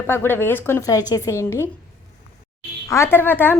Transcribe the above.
కూడా వేసుకొని ఫ్రై చేసేయండి. ఆ తర్వాత.